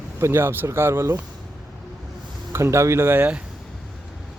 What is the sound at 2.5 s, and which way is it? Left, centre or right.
Speech, right.